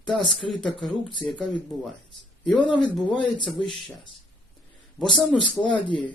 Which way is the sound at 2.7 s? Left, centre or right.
Centre.